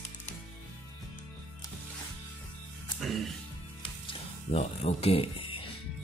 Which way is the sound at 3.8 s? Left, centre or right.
Centre.